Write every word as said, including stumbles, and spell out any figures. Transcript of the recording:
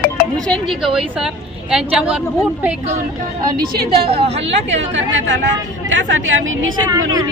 भूषणजी Gavai sir यांच्यावर बूट फेकून अ, निषेध अ, हल्ला के- करण्यात आला. त्यासाठी आम्ही निषेध म्हणून.